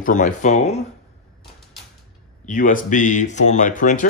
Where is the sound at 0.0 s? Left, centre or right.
Left.